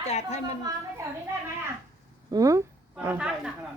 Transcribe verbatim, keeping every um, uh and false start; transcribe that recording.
จัดให้มัน วางไว้แถวนี้ได้ไหมอ่ะ อืม ใหญ่ขนาด